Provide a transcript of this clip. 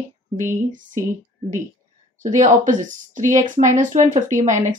B, C, D. So they are opposites, 3x minus 2 and 50 minus